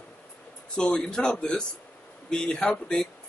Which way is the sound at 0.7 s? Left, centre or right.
Centre.